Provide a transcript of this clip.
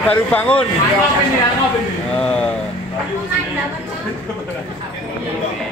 Baru bangun.